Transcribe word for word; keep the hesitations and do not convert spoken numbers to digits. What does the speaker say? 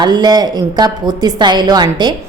వాళ్ళే ఇంకా పూర్తి స్థాయిలో అంటే.